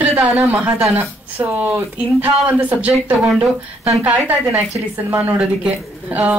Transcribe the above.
ದಾನ ಮಹಾದಾನ. ಸೊ ಇಂಥ ಒಂದು ಸಬ್ಜೆಕ್ಟ್ ತಗೊಂಡು ನಾನು ಕಾಯ್ತಾ ಇದ್ದೇನೆ ಆಕ್ಚುಲಿ ಸಿನಿಮಾ ನೋಡೋದಿಕ್ಕೆ.